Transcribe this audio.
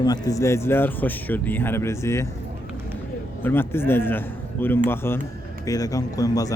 Hörmətli izləyicilər, xoş gördük hər birinizi. Hörmətli izləyicilər, buyurun baxın, Beyləqan qoyun bazarı.